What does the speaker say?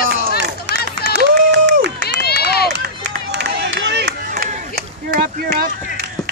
You're up, you're up.